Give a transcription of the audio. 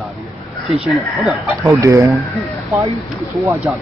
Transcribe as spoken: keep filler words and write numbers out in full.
လာပြီးဖြေရှင်းတယ်ဟုတ်တယ်လား။ ဟုတ်တယ်။ အခုအဖွားကြီးဒီအစိုးရကြ။